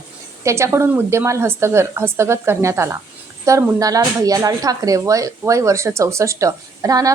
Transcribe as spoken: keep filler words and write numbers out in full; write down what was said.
त्याच्याकडून मुद्देमाल हस्तगर हस्तगत करण्यात आला. तर मुन्नालाल भैयालाल ठाकरे, वय वय वर्ष चौसष्ट, राहणार.